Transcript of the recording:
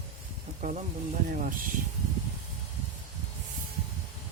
Bakalım bunda ne var?